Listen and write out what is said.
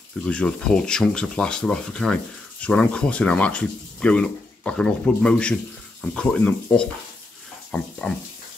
Because you'll pull chunks of plaster off, okay? So when I'm cutting, I'm actually going like an upward motion. I'm cutting them up. I'm